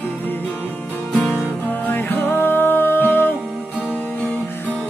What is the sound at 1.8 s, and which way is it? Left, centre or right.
Music, left.